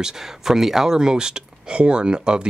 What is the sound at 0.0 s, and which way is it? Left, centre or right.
Speech, centre.